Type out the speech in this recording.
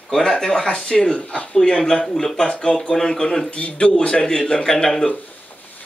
Kau nak tengok hasil apa yang berlaku lepas kau konon-konon tidur saja dalam kandang tu?